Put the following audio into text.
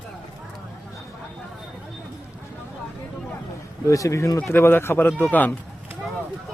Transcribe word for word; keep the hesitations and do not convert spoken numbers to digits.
রয়েছে বিভিন্ন তেলেভাজা খাবারের দোকান।